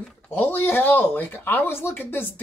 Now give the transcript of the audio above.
Holy hell, like, I was looking this